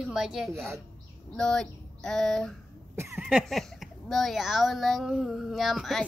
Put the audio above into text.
មិនទេដូចអឺដូចឲ្យនឹងញ៉ាំអាច។